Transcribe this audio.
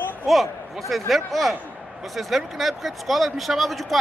Ô, vocês lembram? Ó, vocês lembram que na época de escola me chamavam de